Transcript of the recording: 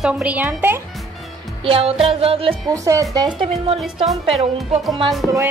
Listón brillante. Y a otras dos les puse de este mismo listón, pero un poco más grueso.